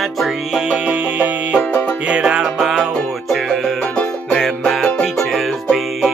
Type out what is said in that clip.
Tree. Get out of my orchard, let my peaches be.